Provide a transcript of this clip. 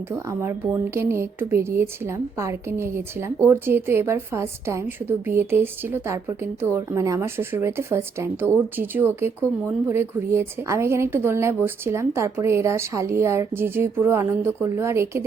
আমার বোনকে নিয়ে একটু বেরিয়েছিলাম, পার্কে নিয়ে গেছিলাম। ওর যেহেতু এবার ফার্স্ট টাইম, শুধু বিয়েতে এসেছিল, তারপর কিন্তু ওর মানে আমার শ্বশুরবাড়িতে ফার্স্ট টাইম, তো ওর জিজু ওকে খুব মন ভরে ঘুরিয়েছে। আমি এখানে একটু দোলনায় বসছিলাম, তারপরে এরা শালি আর জিজুই পুরো আনন্দ করলো। আর একে